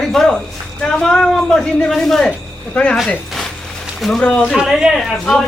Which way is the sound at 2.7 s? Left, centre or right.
Centre.